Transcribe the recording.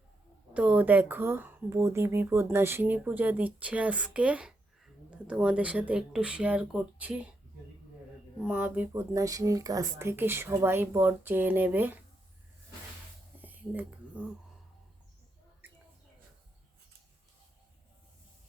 তো দেখো বৌদি বিপদনাশিনী পূজা দিচ্ছে আজকে, তো তোমাদের সাথে একটু শেয়ার করছি। মা বিপদনাশিনীর কাছ থেকে সবাই বর চেয়ে নেবে। দেখো।